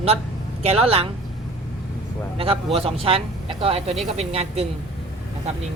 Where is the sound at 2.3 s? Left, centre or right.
Right.